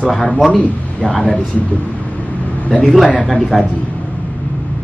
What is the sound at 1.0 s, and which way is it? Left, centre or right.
Speech, centre.